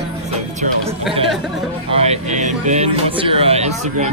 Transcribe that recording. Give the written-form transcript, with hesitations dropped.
Save the turtles. Okay. All right, and Ben, what's your Instagram?